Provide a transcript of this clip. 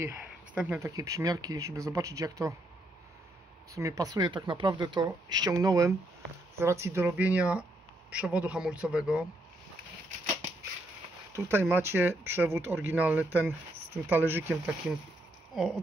Wstępnej takiej przymiarki, żeby zobaczyć, jak to w sumie pasuje. Tak naprawdę to ściągnąłem z racji dorobienia przewodu hamulcowego. Tutaj macie przewód oryginalny, ten z tym talerzykiem takim. O,